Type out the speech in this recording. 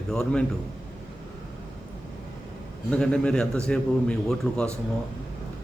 Government. ఎందుకంటే మీరు ఎంతసేపు మీ ఓట్ల కోసము.